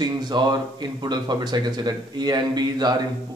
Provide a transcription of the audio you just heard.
Strings or input alphabets. I can say that A and B are